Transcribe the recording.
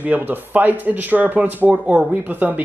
Be able to fight and destroy our opponent's board, or reap with them.